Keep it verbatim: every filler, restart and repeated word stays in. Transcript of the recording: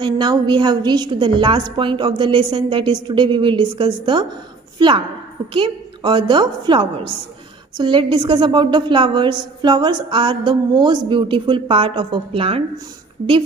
And now we have reached to the last point of the lesson, that is today we will discuss the flower, okay, or the flowers. So let's discuss about the flowers. Flowers are the most beautiful part of a plant.